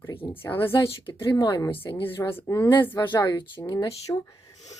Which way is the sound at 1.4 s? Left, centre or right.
Left.